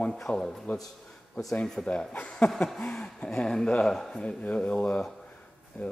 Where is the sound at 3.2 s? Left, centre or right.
Centre.